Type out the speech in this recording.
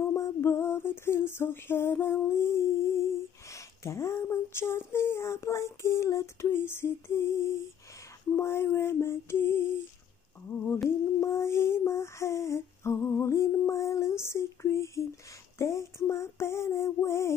Above it feels so heavenly. Come and charge me up like electricity. My remedy. All in my head, all in my lucid dreams. Take my pain away.